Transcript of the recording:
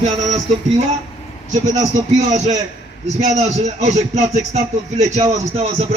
Zmiana nastąpiła, żeby nastąpiła, że zmiana, że Orzech Placek stamtąd wyleciała, została zabrana.